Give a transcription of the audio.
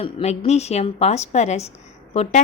Magnesium, phosphorus,